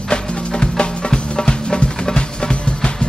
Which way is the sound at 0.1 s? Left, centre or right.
Left.